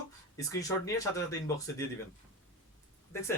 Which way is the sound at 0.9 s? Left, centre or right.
Centre.